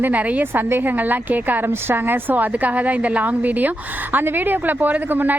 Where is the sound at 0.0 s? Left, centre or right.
Right.